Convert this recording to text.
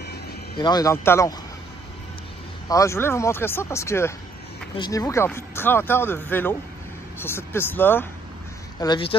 Et là, on est dans le talon. Alors, je voulais vous montrer ça parce que, imaginez-vous qu'en plus de 30 heures de vélo sur cette piste-là, à la vitesse